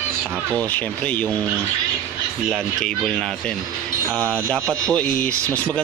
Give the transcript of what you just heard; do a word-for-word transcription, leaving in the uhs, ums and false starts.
Tapos syempre yung LAN cable natin. Uh, dapat po is mas maganda.